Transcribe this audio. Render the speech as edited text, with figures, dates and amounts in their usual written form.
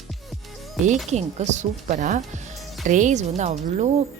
பேக்கிங்க்கு சூப்பராக ட்ரேஸ் வந்து அவ்வளோ.